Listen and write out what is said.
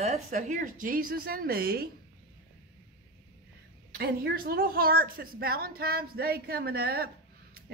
So here's Jesus and me. And here's little hearts. It's Valentine's Day coming up.